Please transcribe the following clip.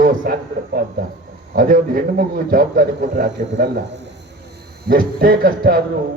ಸಾಕ್ಬಿಡಪ್ಪ ಅಂತ. ಅದೇ ಒಂದು ಹೆಣ್ಣು ಮಗು ಜವಾಬ್ದಾರಿ ಕೊಟ್ರೆ ಆಕೆ ಬಿಡಲ್ಲ. ಎಷ್ಟೇ ಕಷ್ಟ ಆದ್ರೂ.